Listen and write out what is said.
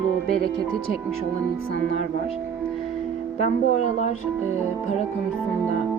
Bereketi çekmiş olan insanlar var. Ben bu aralar para konusunda